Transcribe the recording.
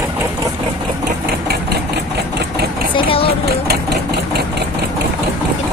Say hello dulu.